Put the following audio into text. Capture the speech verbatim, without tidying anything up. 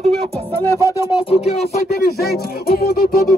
Eu passo a levada, eu mostro que eu sou inteligente. O mundo todo.